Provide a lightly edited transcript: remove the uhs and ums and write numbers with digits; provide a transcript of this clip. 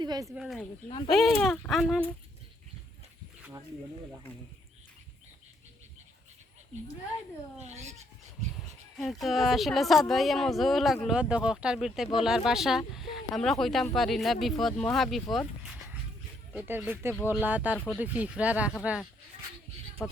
এই আন আন। তো আসলে সাদাইয়া মজাও লাগলো। দেখো একটার বিরতে বলার বাসা আমরা কইতাম পারি না, বিপদ মহা বিপদ। এটার বিরতে বলা, তারপরে ফিফরা রাখরা।